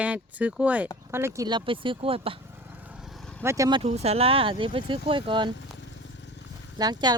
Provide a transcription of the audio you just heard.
ซื้อกล้วย ภารกิจเราไปซื้อกล้วยปะ ว่าจะมาถูศาลาเดี๋ยวไปซื้อกล้วยก่อน หลังจาก